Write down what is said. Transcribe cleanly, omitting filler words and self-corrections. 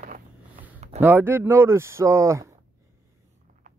Now I did notice